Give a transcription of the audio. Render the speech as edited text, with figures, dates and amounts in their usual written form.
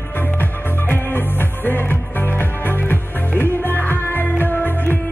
Essen. Überall und